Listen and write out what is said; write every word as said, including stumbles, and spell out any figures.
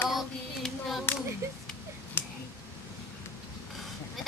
Walking the boom.